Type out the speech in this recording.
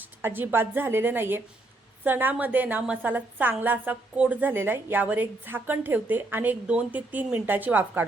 अजिबात झालेलं नाहीये. चणामध्ये ना मसाला चांगला असा कोट झालेला आहे. यावर एक झाकण ठेवते आणि एक 2 ते 3 मिनिटाची वाफ काढ.